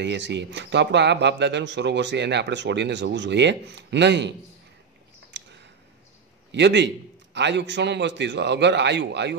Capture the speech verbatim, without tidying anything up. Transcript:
રહીએ છીએ. તો આપણો આ બાપ દાદાનું સરોવર છે, એને આપણે છોડીને જવું જોઈએ નહીં. યદિ આયુ ક્ષણમ અસ્તિ, જો અગર આયુ આયુ.